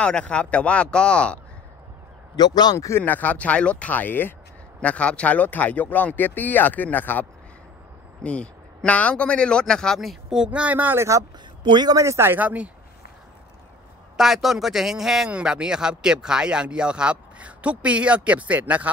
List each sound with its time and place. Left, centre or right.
0.0 s speech: centre
2.3 s a man's voice: left
3.0 s speech: left
4.8 s speech: centre
10.3 s speech: centre
11.0 s speech: right
11.6 s a man's voice: right
12.0 s speech: right
12.3 s speech: right
14.1 s speech: centre; by 18.9 s right